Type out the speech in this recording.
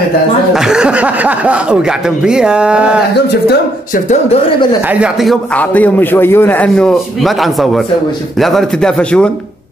وقعتم فيها. شفتهم دغري بلش. أنا أعطيهم شويونه انه ما تعال نصور، لا ظلت تدافشون.